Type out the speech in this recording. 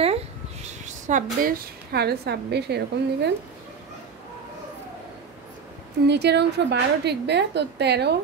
26, 26.5 এরকম নেবেন। নিচের অংশ 12 টিকবে, তো 13।